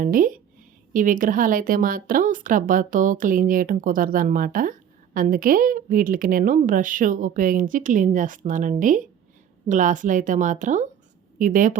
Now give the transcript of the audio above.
అండి. ఈ విగ్రహాలు అయితే మాత్రం స్క్రబ్బర్తో క్లీన్ చేయటం కుదరదనమాట. అందుకే వీటికి నేను బ్రష్ ఉపయోగించి క్లీన్ చేస్తున్నానండి. గ్లాసులు అయితే మాత్రం ఇదే.